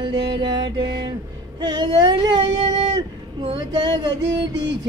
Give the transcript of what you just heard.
Ngo ta ga di.